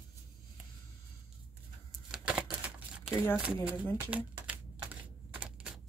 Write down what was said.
Curiosity and adventure.